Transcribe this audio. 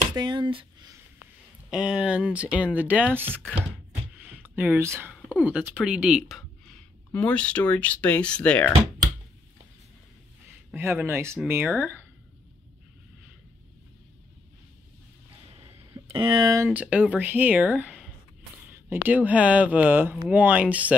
stand. And in the desk, there's, oh, that's pretty deep. More storage space there. We have a nice mirror. And over here, I do have a wine